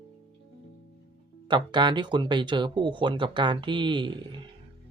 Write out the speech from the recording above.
กับการที่คุณไปเจอผู้คนกับการที่